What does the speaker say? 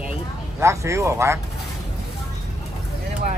Lát xíu rồi Phát.